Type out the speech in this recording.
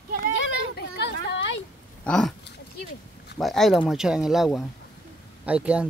Ya el pescado estaba ahí. Ah. Aquí ve. Ahí lo vamos a echar en el agua. Ahí quedan.